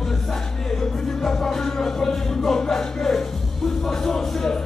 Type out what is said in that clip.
Le Saguenay. Depuis qu'il t'a paru, un premier bouton d'acné. De toute façon, je